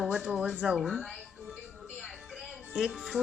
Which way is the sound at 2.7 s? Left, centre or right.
Centre.